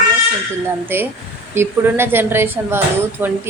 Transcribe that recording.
Years ఉంటుంది అంతే. ఇప్పుడున్న జనరేషన్ వాళ్ళు 20.